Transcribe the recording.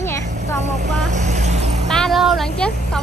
Nhà còn một ba lô lận chứ còn.